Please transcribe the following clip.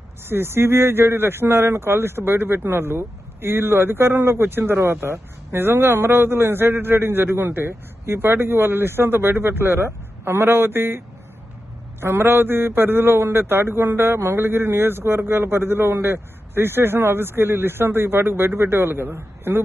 CBI JD Lakshminarayana call list బయట పెట్టిన వాళ్ళు వీళ్ళు అధికారంలోకి వచ్చిన తర్వాత నిజంగా అమరావతిలో ఇన్సైడర్ ట్రేడింగ్ జరిగి ఉంటే ఈ పాటికి వాళ్ళ లిస్ట్ అంతా బయట పెట్టలేరా? అమరావతి పరిధిలో ఉండే తాడికొండ, మంగళగిరి నియోజకవర్గాల పరిధిలో ఉండే రిజిస్ట్రేషన్ ఆఫీస్కి వెళ్ళి లిస్ట్ అంతా ఈ పాటికి బయట పెట్టేవాళ్ళు కదా, ఎందుకు?